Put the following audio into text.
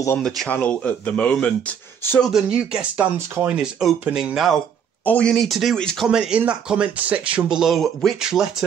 On the channel at the moment. So the new Guess Dance coin is opening now. All you need to do is comment in that comment section below which letter